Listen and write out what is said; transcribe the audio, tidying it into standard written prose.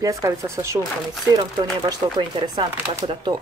Pljeskavica sa šunkom i sirom, to nije baš toliko interesantno, tako da to